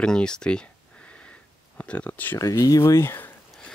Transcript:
Зернистый. Вот этот червивый.